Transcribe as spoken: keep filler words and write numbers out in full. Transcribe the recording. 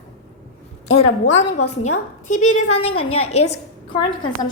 얘들아, 뭐 하는 것은요? 티비를 사는 건요. is current consumption.